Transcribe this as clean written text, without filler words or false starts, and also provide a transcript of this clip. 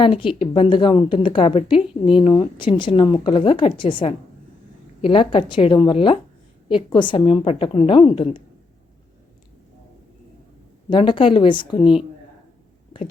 దానికి ఇబ్బందిగా ఉంటుంది కాబట్టి నేను చిన్న చిన్న ముక్కలుగా కట్ చేశాను. ఇలా కట్ చేయడం వల్ల ఎక్కువ సమయం పట్టకుండా ఉంటుంది. దొండకాయలు వేసుకుని.